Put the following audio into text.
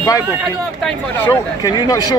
Bible. I don't have time for that. Can you not show?